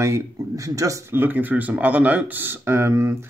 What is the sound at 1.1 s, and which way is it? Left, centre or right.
Speech, right.